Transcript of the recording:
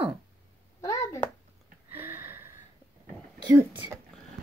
What happened? Cute.